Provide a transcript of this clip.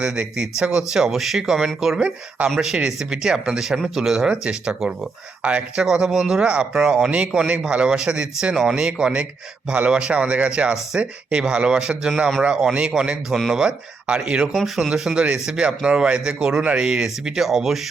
দেখতে ইচ্ছা করছে অবশ্যই কমেন্ট করবেন, আমরা সেই রেসিপিটি আপনাদের সামনে তুলে ধরার চেষ্টা করব। আর একটা কথা বন্ধুরা, আপনারা অনেক অনেক ভালোবাসা দিচ্ছেন, অনেক অনেক ভালোবাসা আমাদের কাছে আসছে। এই ভালোবাসার জন্য আমরা অনেক অনেক ধন্যবাদ। আর এরকম সুন্দর সুন্দর রেসিপি আপনারা বাড়িতে করুন, আর এই রেসিপিটি অবশ্যই।